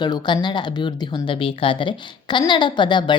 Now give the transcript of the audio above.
ಕನ್ನಡ ಅಭಿವೃದ್ಧಿ ಹೊಂದಬೇಕಾದರೆ ಕನ್ನಡ ಪದ.